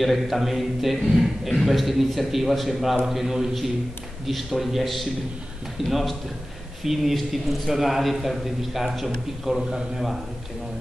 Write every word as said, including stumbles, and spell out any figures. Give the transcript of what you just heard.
Direttamente, e questa iniziativa sembrava che noi ci distogliessimo dai nostri fini istituzionali per dedicarci a un piccolo carnevale che non